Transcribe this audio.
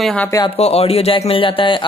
यहाँ पे आपको ऑडियो जैक मिल जाता है।